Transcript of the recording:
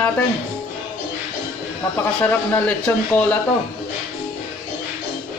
Natin. Napakasarap na lechon cola to.